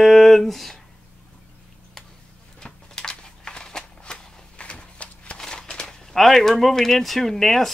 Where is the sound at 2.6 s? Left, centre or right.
Centre.